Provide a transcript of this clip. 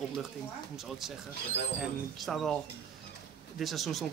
Opluchting, om zo te zeggen. En ik sta wel, dit seizoen stond